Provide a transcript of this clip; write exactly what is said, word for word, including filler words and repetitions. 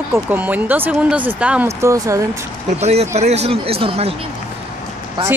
Como en dos segundos estábamos todos adentro. Pero para ellos, para ellos es, es normal. Sí.